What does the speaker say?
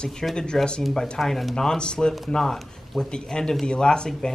Secure the dressing by tying a non-slip knot with the end of the elastic band.